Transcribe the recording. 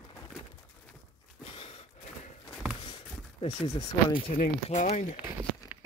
This is the Swannington Incline.